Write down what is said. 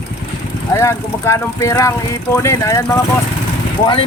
Ayan, kung magkano ang perang ipunin. Ayan mga boss. Kung alin